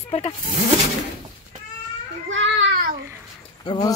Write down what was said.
Wow.